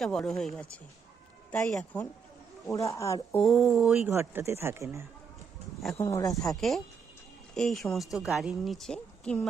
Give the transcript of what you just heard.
বড় হয়ে গেছে, তাই এখন ওরা আর ওই ঘরটাতে থাকে না। এখন ওরা থাকে এই সমস্ত গাড়ির নিচে কিংবা।